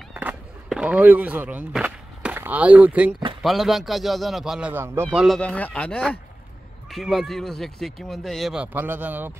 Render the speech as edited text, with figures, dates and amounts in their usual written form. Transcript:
어이구 저런. 아이고 발라당까지 하잖아. 발라당. 너 발라당 안 해? 피만 뒤로 제끼면 돼. 얘 봐. 발라당하고.